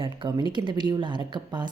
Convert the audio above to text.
.com. இன்றைக்கி இந்த வீடியோவில் அரைக்கப்.